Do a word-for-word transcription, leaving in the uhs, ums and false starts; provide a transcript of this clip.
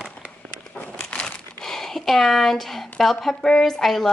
And bell peppers, I love.